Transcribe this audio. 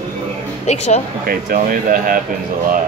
I think so. Okay, tell me that happens a lot.